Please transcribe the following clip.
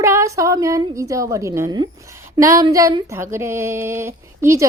돌아서면 잊어버리는 남잔 다 그래.